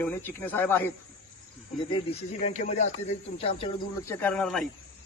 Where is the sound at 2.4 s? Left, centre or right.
Left.